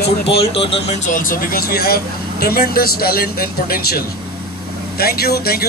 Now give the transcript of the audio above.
Football tournaments also, because we have tremendous talent and potential. Thank you. Thank you.